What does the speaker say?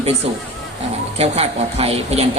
เป็นสุข แคล้วคลาดปลอดภัยพยันต